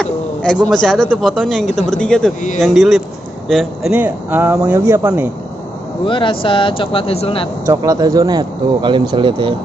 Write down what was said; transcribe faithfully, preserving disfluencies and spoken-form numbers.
Tuh. Eh, gue masih ada tuh fotonya yang kita bertiga tuh, Iya. yang di lift. Ya, ini uh, Bang Yogi apa nih? Gue rasa coklat hazelnut. Coklat hazelnut. Tuh kalian bisa lihat ya.